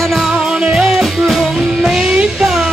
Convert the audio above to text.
On April.